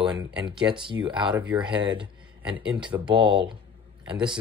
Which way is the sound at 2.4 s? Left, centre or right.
Centre.